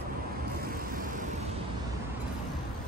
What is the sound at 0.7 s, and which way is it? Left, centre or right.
Vehicle, right.